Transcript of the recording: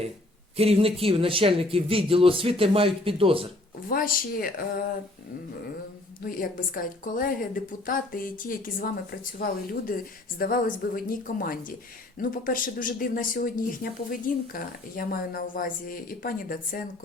Керівників, начальників відділу освіти мають підозри. Ваші, ну, як би сказати, колеги, депутати і ті, які з вами працювали люди, здавалось би, в одній команді. Ну, по-перше, дуже дивна сьогодні їхня поведінка. Я маю на увазі і пані Даценко,